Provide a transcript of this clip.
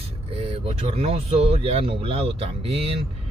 Bochornoso, ya nublado también.